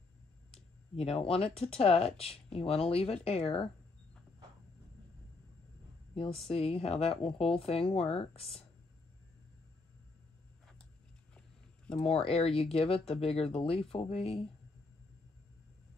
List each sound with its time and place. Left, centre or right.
0.9 s speech: left
6.1 s speech: left
11.3 s a sound: centre
12.0 s speech: left